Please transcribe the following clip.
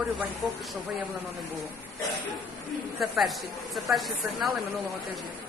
Захворювань поки що виявлено не було. Це перші сигнали минулого тижня.